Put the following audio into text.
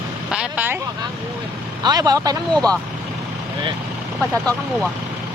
ไปไป เอาไอ้บอยว่าไปน้ำมูบ่ ไปสตอกน้ำมูบ่?